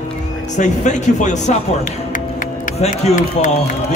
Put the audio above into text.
Say thank you for your support. Thank you for.